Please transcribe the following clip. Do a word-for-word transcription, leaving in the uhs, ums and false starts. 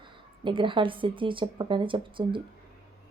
నీ గ్రహాల స్థితి చెప్పకనే చెప్తుంది.